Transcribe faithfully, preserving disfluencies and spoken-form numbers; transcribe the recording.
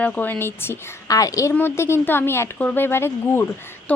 করে নিচ্ছি। আর এর মধ্যে কিন্তু আমি অ্যাড করবো এবারে গুড়। তো।